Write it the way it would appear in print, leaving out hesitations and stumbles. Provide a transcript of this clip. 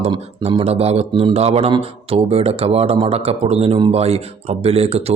നമ്മുടെ ഭാഗത്തുനിന്നുണ്ടാവണം. തൗബയുടെ കവാടം അടക്കപ്പെടുന്നതിന് മുമ്പായി റബ്ബിലേക്ക്.